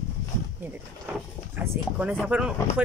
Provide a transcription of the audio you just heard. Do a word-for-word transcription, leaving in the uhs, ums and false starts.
Miren, así, con esa fueron, fue.